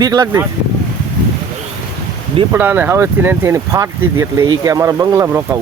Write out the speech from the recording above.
બીક લાગતી દીપડાને હવેથી ને એની ફાટતી હતી, એટલે એ કે અમારા બંગલામાં રોકાવું.